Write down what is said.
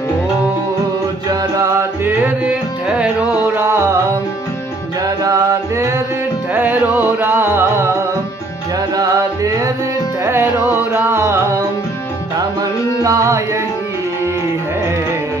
ओ जरा देर ठहरो राम, जरा देर ठहरो राम, जरा देर ठहरो राम, तमन्ना यही है।